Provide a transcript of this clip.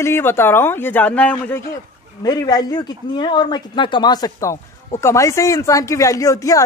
लिए बता रहा हूँ, ये जानना है मुझे कि मेरी वैल्यू कितनी है और मैं कितना कमा सकता हूँ। वो कमाई से ही इंसान की वैल्यू होती है।